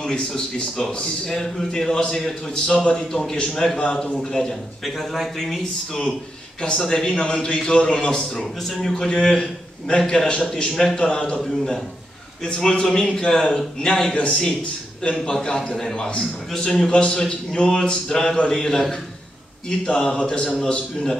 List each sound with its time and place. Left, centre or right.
1.2 s a man's voice: centre
8.4 s a man's voice: centre